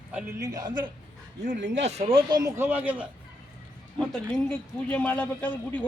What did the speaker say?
ಅಲ್ಲಿ ಲಿಂಗ ಅಂದ್ರೆ ಇದು ಲಿಂಗ ಸರ್ವತೋಮುಖವಾಗ್ಯದ. ಮತ್ತು ಲಿಂಗಕ್ಕೆ ಪೂಜೆ ಮಾಡಬೇಕಾದ್ರೆ ಗುಡಿಗೆ.